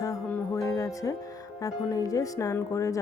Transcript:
হয়ে গেছে। এখন এই যে স্নান করে।